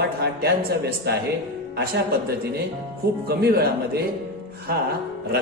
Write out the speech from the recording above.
हा टॅनचा व्यस्त आहे. अशा पद्धतीने खूप कमी वेळामध्ये हा.